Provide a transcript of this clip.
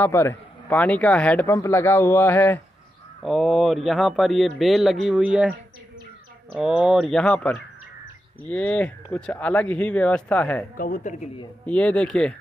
यहाँ पर पानी का हेडपंप लगा हुआ है और यहाँ पर ये बेल लगी हुई है और यहाँ पर ये कुछ अलग ही व्यवस्था है कबूतर के लिए। ये देखिए।